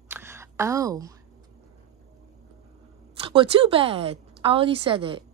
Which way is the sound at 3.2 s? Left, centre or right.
Centre.